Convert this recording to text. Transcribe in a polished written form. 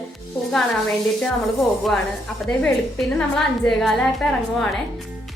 പൂ കാണാൻ വേണ്ടിയിട്ട് നമ്മൾ പോകുവാണ്. അപ്പൊ ദേ വെളുപ്പിന് നമ്മൾ 5:15 ഇറങ്ങുവാണേ.